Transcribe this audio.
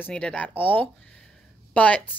Needed at all. But